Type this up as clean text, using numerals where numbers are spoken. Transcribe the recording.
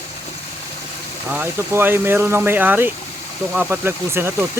Ito po ay meron ng may-ari. Itong apat lagkusan na to.